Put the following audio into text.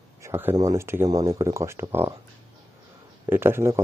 শখের মানুষটিকে মনে করে কষ্ট পাওয়া। এটা আসলে।